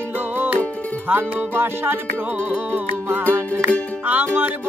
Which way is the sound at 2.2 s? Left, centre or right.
Right.